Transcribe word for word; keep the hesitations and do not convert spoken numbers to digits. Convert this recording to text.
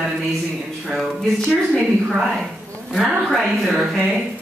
That amazing intro. His tears made me cry. And I don't cry either, okay?